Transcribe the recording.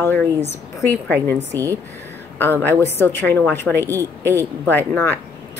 Calories pre-pregnancy. I was still trying to watch what I ate, but not